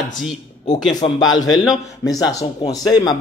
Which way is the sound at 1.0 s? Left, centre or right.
Centre.